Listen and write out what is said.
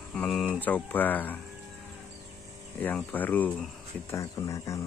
Mencoba yang baru kita gunakan.